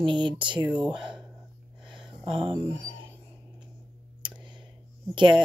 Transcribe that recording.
Need to get.